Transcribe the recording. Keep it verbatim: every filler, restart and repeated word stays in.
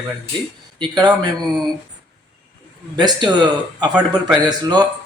చేయబడింది. ఇక్కడ మేము బెస్ట్ అఫోర్డబుల్ ప్రైజెస్లో.